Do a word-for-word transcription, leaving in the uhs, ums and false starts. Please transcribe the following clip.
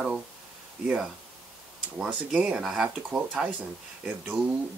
Yeah. Once again, I have to quote Tyson. If dude